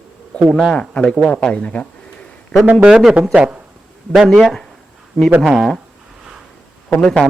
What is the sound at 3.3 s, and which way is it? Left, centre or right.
Speech, right.